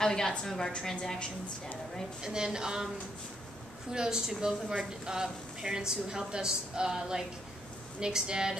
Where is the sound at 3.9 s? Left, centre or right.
Centre.